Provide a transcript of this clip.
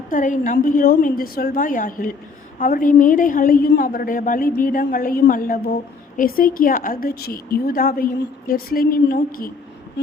கர்த்தரை நம்புகிறோம் என்று சொல்வாயாகில், அவருடைய மேடைகளையும் அவருடைய பலிபீடங்களையும் அல்லவோ எசேக்கியா அகற்றி யூதாவையும் எருசலேமையும் நோக்கி.